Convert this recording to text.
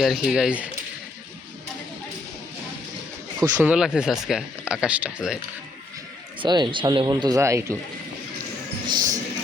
আর কি গাইজ, খুব সুন্দর লাগতেছে আজকে আকাশটা। যাই হোক, চলেন সামনে পর্যন্ত যাই একটু।